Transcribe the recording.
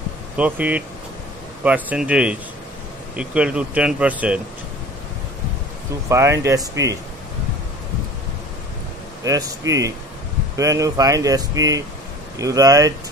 Profit percentage equal to 10%. To find SP, when you find SP, you write.